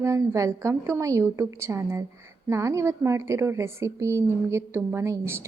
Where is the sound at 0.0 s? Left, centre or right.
Right.